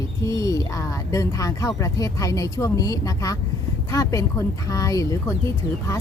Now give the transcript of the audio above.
ที่เดินทางเข้าประเทศไทยในช่วงนี้นะคะ ถ้าเป็นคนไทยหรือคนที่ถือพาส